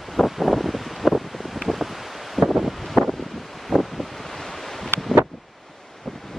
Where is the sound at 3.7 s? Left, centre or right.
Right.